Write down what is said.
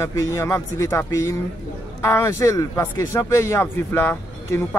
Nan peyi an, m ap di leta peyi m aranje l, paske jan peyi an ap viv la, ke nou pa.